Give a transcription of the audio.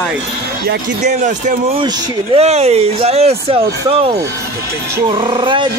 E aqui dentro nós temos um chinês, esse é o Tom, com Red.